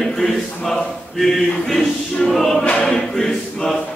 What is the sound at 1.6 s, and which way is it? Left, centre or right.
Choir, centre.